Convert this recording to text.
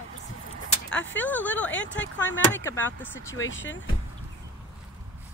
I feel a little anticlimactic about the situation.